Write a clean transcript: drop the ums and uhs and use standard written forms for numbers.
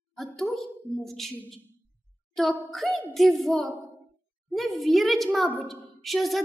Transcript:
А той мовчить. Такий дивак. Не вірить, мабуть, що за